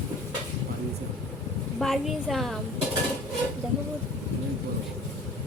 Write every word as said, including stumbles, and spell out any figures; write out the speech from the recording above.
Burmese আম। দেখো। অনেক বড়।